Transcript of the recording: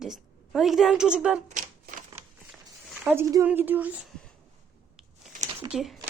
Hadi gidelim çocuklar. Hadi gidiyorum, gidiyoruz. 2.